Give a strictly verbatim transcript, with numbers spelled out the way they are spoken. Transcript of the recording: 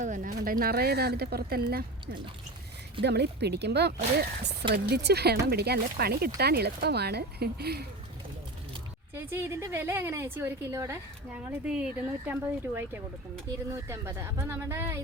അത് തന്നെ കണ്ടോ, നിറയെ അതിന്റെ പുറത്തെല്ലാം കണ്ടോ. ഇത് നമ്മൾ പിടിക്കുമ്പോൾ ഒരു ശ്രദ്ധിച്ച് വേണം പിടിക്കാൻ, അല്ലെ പണി കിട്ടാൻ എളുപ്പമാണ്. ചേച്ചി, ഇതിന്റെ വില എങ്ങനെയാ ചേച്ചി ഒരു കിലോയുടെ? ഞങ്ങളിത് ഇരുന്നൂറ്റമ്പത് രൂപയ്ക്കാണ് കൊടുക്കുന്നത്. ഇരുന്നൂറ്റമ്പത്. അപ്പം നമ്മുടെ.